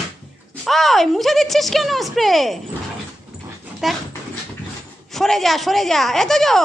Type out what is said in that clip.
ওই মুছে দিচ্ছিস কেন স্প্রে? দেখ, সরে যা সরে যা। এ তো।